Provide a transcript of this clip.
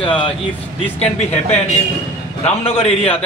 If this can be happen in Ramnagar area,